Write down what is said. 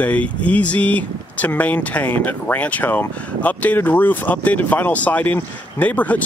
A easy to maintain ranch home, updated roof, updated vinyl siding, neighborhood.